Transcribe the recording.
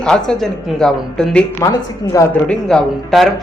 ఆశాజనకంగా ఉంటుంది. మానసికంగా దృఢంగా ఉంటారు.